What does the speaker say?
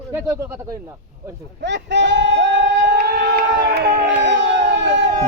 কথা কইন না।